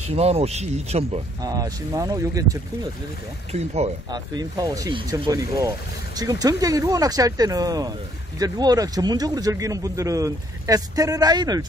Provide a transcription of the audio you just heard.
시마노 C2000번. 아, 시마노 요게 제품이 어떻게 되죠? 트윈파워요. 아, 트윈파워 C2000번이고 지금 전갱이 루어 낚시할 때는 이제 루어 낚시 전문적으로 즐기는 분들은 에스테르 라인을.